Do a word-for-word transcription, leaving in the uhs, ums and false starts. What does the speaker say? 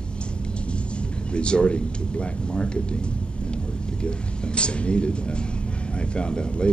resorting to black marketing in order to get things they needed. And I found out later.